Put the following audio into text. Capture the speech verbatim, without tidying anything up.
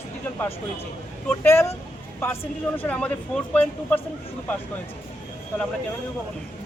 জন পাশ করেছি। Total percentage অনুসারে আমাদের four point two percent শুধু পাশ করেছে। তাহলে আমরা কেন নিয়োগ পাবো না?